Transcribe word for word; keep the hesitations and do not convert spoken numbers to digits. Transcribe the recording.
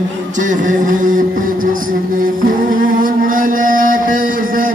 चेहरे पे जिसने खून मला।